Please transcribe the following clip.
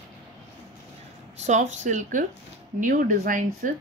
Soft silk, new designs.